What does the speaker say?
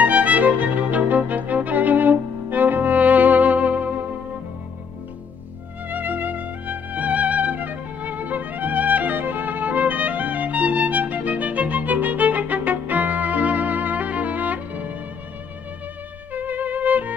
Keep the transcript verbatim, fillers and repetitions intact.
(no speech)